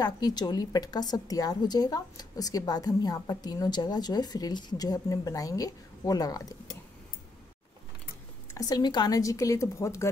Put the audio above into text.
आपकी चोली पटका सब तैयार हो जाएगा। उसके बाद हम यहाँ पर तीनों जगह जो है फ्रिल जो है अपने बनाएंगे वो लगा देंगे। असल में कान्हा जी के लिए तो बहुत।